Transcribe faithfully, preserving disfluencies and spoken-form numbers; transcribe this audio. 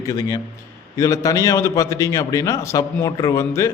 இருக்குதுங்க. இதில் தனியாக வந்து பார்த்துட்டிங்க அப்படின்னா சப் மோட்ரு வந்து.